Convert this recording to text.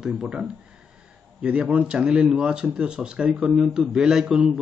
Important. ଯଦି ଆପଣ ଚ୍ୟାନେଲରେ ନୂଆ ଅଛନ୍ତି ତ ସବସ୍କ୍ରାଇବ୍ କରିନିଅନ୍ତୁ, ବେଲ୍ ଆଇକନ୍।